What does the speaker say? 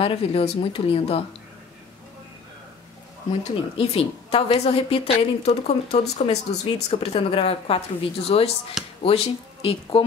Maravilhoso, muito lindo, ó. Muito lindo. Enfim, talvez eu repita ele em todos os começos dos vídeos, que eu pretendo gravar 4 vídeos hoje. E como